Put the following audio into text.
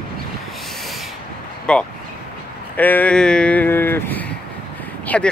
Bon. الحديقة.